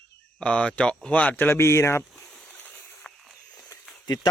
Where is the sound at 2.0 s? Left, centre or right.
Centre.